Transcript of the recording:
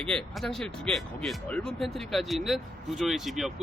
4개, 화장실 2개, 거기에 넓은 팬트리까지 있는 구조의 집이었고.